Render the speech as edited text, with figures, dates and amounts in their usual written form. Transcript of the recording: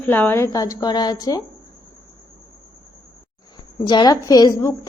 ফ্লাওয়ারের কাজ করা আছে। যারা ফেসবুক।